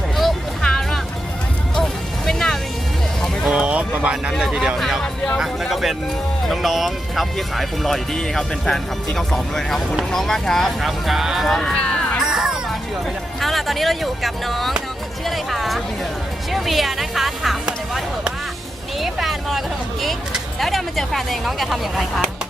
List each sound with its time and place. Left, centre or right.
0.2 s music: centre
3.5 s a sound: centre
4.3 s speech: centre
12.2 s music: centre
13.4 s speech: centre
18.9 s speech: centre